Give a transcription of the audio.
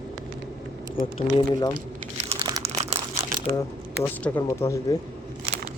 তো একটা নিয়ে নিলাম, এটা 10 টাকার মতো আসবে।